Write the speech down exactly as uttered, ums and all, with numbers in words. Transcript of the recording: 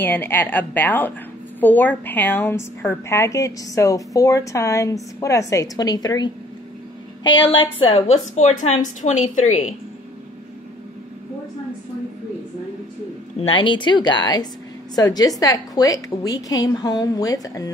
And at about four pounds per package. So four times, what did I say, twenty-three? Hey Alexa, what's four times twenty-three? Four times twenty-three is ninety-two. ninety-two, guys. So just that quick, we came home with